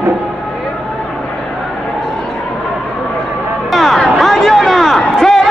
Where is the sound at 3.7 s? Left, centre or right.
Centre.